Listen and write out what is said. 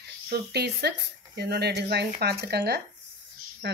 56. இதனுடைய டிசைன் பார்த்துக்கங்க.